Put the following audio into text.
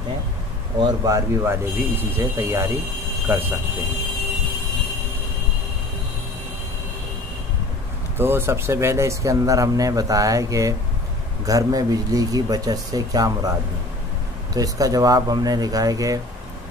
हैं और 12वीं वाले भी इसी से तैयारी कर सकते हैं। तो सबसे पहले इसके अंदर हमने बताया कि घर में बिजली की बचत से क्या मुराद है। तो इसका जवाब हमने लिखा है कि।